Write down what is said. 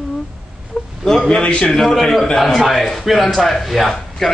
You really should have done the paint with that. Untie it. We got to untie it. Yeah.